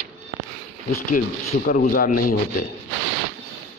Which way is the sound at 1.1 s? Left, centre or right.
Left.